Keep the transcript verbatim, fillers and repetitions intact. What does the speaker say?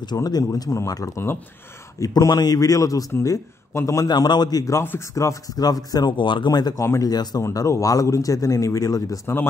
చూడండి, దీని గురించి మనం మాట్లాడుకుందాం. ఇప్పుడు మనం ఈ వీడియోలో చూస్తుంది కొంతమంది అమరావతి graphics graphics graphics అని ఒక వర్గం అయితే కామెంట్లు చేస్తూ ఉంటారు. వాళ్ళ గురించి అయితే నేను ఈ వీడియోలో చూపిస్తున్నాను.